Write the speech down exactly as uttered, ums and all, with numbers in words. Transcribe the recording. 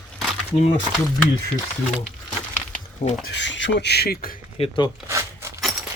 Немножко більше всего. Вот, счетчик. Это.